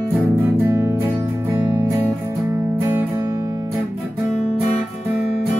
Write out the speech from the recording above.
(no speech)